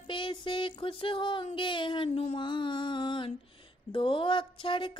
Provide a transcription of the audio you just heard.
से खुश होंगे हनुमान। दो अक्षर।